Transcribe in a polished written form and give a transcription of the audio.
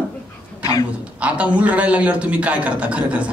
थांबवत होतो. आता मूल रडायला लागल्यावर तुम्ही काय करता? खरं खरं सांगा.